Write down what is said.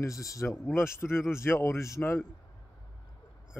Size ulaştırıyoruz. Ya orijinal.